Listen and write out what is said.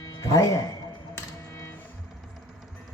काय आहे?